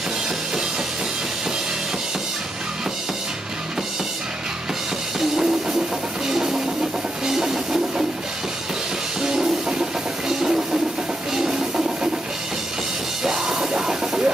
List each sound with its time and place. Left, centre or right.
5.3 s music: centre
6.2 s train: centre
9.2 s music: centre
11.3 s a sound: centre
13.2 s music: centre